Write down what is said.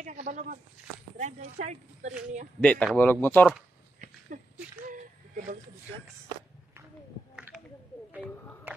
Kakabalo mag drive na charge ito niya. Di, takabalog motor. Kabalo sa flex.